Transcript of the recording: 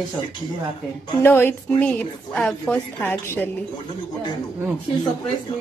Do happen. No, it's me. I forced her actually. She surprised me.